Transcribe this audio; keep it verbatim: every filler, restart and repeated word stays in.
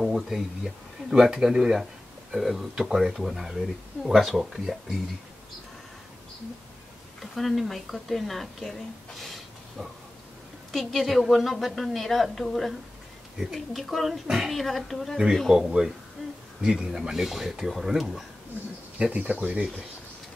Gũgũteithia rĩu atiga nĩ ũrĩa eh, tũkoretwo nawe rĩ, ũgacokia riri. Ndakora nĩ maiko twĩ nake rĩ, tingĩrĩ ũguo, no bado nĩ ĩrandura. Ingĩkorwo nĩ nĩ ĩrandura. Rĩu ĩka ũguo ĩ, niĩ ndĩ nama nĩ ngũhete ũhoro nĩguo nĩ atĩ itakwĩrĩte.